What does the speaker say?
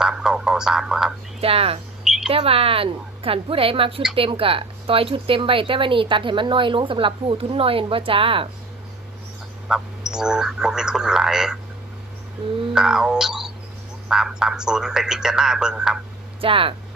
39 93 ครับ จ้า แต่ว่าคันผู้ใดมักชุดเต็มก็ต่อยชุดเต็มไว้ แต่ว่านี่ตัดให้มันน้อยลงสำหรับผู้ทุนน้อยแม่นบ่จ้า ครับ ผู้บ่มีทุนหลาย ก็เอา 330 ไปพิจารณาเบิ่งครับ จ้า